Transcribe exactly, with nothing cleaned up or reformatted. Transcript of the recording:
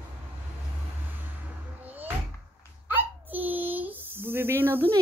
Bu bebeğin adı ne?